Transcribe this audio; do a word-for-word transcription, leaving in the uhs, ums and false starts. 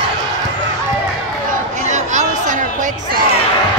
And our, our center quit, so.